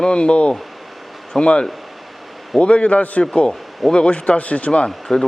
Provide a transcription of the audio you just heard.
저는 뭐 정말 500에도 할 수 있고 550도 할 수 있지만 그래도.